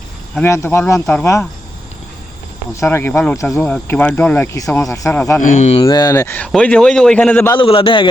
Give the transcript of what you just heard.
আমি আনতে পারবো, আনতে পারবা সারা কি ভালো কিবা ডর কি সমাচার সারা জানে। ওই যে ওইখানে যে বালুগুলা দেখা।